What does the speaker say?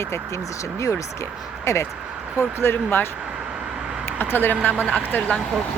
Ettiğimiz için diyoruz ki evet, korkularım var. Atalarımdan bana aktarılan korkular.